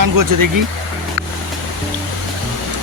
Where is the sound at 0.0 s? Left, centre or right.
Right.